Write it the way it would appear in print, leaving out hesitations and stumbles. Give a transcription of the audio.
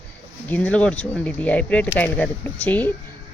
గింజలు కూడా చూడండి, ఇది హైబ్రిడ్ కాయలు కాదు ఇప్పుడు వచ్చి.